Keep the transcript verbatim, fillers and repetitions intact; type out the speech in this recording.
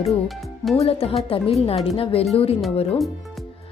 ಮೂಲತಃ ತಮಿಳುನಾಡಿನ ವೆಲ್ಲೂರಿನವರು.